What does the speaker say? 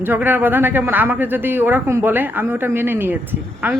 ঝগড়ার বাঁধা না কেমন, আমাকে যদি ওরকম বলে আমি ওটা মেনে নিয়েছি। আমি।